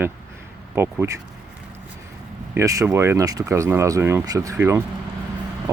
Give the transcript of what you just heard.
Pokuć. Jeszcze była jedna sztuka, znalazłem ją przed chwilą.